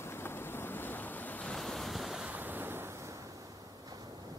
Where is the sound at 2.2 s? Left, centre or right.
Right.